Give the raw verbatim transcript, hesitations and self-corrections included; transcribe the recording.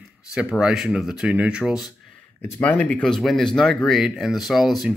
Separation of the two neutrals. It's mainly because when there's no grid and the solar's in